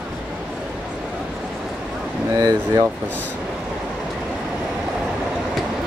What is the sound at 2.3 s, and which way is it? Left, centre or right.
Speech, right.